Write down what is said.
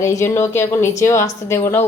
এই জন্য ওকে এখন নিচেও আসতে দেবো না।